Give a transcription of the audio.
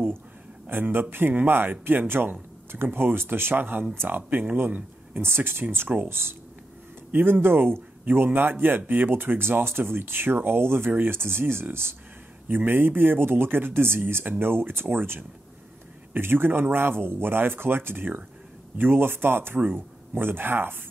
And the Ping Mai Bianzheng to compose the Shanghan Zabing Lun in 16 scrolls. Even though you will not yet be able to exhaustively cure all the various diseases, you may be able to look at a disease and know its origin. If you can unravel what I have collected here, you will have thought through more than half